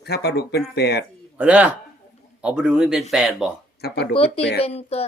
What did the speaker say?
ถ้าปลาดุกเป็น8 เอาเลย อ๋อปลาดุกนี่เป็น8บ่ ถ้าปลาดุก ปื๊ดตี เป็น8 เป็นตัว